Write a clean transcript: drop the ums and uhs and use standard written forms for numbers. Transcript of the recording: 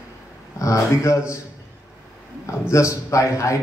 Because just by hiding.